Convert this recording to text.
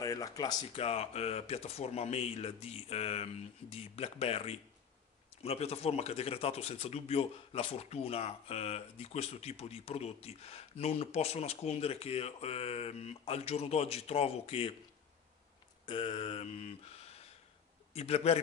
La classica piattaforma mail di BlackBerry, una piattaforma che ha decretato senza dubbio la fortuna di questo tipo di prodotti. Non posso nascondere che al giorno d'oggi trovo che il BlackBerry